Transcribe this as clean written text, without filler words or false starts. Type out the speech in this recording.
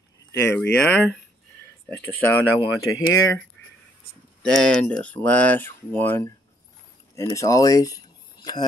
There we are. That's the sound I want to hear. Then this last one, and it's always kind